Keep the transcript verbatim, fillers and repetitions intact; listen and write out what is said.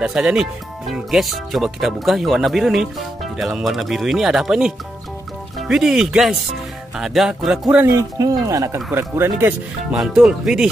Ada saja nih guys, coba kita buka warna biru nih. Di dalam warna biru ini ada apa nih? Widih guys, ada kura-kura nih. Hmm, anakan kura-kura nih guys. Mantul. Widih.